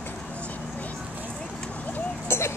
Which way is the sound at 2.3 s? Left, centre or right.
Left.